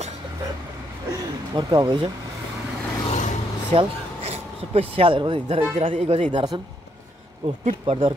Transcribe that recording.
अर्को आउँदैछ स्याल, सबै स्यालहरू पनि हिँड्छ, यति राति 1 बजे हिँड्दो रहेछन्। ओ टुट पर्दा।